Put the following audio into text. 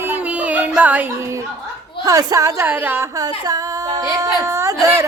वीणबाई, हसा जरा, हसा जरा.